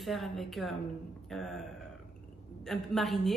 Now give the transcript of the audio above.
Faire avec mariné.